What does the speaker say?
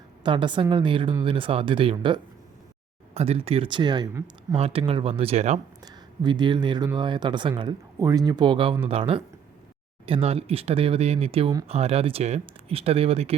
തടസ്സങ്ങൾ നേരിടുന്നതിന് സാധ്യതയുണ്ട്. അതിൽ തീർച്ചയായും മാറ്റങ്ങൾ വന്നു ചേരാം. വിദ്യയിൽ നേരിടുന്നതായ തടസ്സങ്ങൾ ഒഴിഞ്ഞു പോകാവുന്നതാണ്. എന്നാൽ ഇഷ്ടദേവതയെ നിത്യവും ആരാധിച്ച് ഇഷ്ടദേവതയ്ക്ക്